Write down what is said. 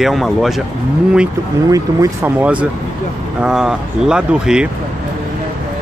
É uma loja muito, muito, muito famosa, a Ladurée.